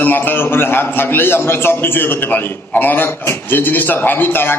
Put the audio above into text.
মাথার উপরে হাত থাকলেই আমরা সব কিছু এগোতে পারি। আমরা যে জিনিসটা ভাবি তার।